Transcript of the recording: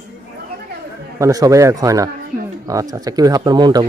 মানে সবাই এক হয় না। আচ্ছা আচ্ছা, কেউ আপনার মনটা।